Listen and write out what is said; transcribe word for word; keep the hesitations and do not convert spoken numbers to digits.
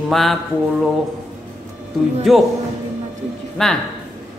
Lima puluh tujuh. Nah.